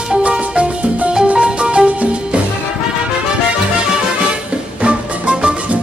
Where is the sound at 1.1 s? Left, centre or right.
Right.